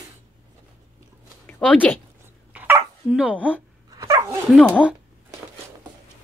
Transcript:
Oye. No. No.